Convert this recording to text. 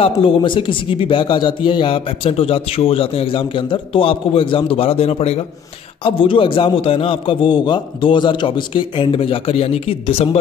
आप लोगों में से किसी की भी बैक आ जाती है या आप एब्सेंट हो जाते, शो हो जाते हैं एग्जाम के अंदर, तो आपको वो एग्जाम दोबारा देना पड़ेगा। अब वो जो एग्जाम होता है ना आपका, वो होगा 2024 के एंड में जाकर, यानी कि दिसंबर।